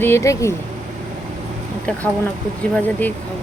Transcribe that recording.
এটা কি? এটা খাবো না, কুদরি ভাজা দিয়ে খাবো।